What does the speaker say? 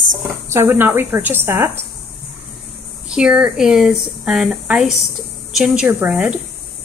So I would not repurchase that. Here is an iced gingerbread.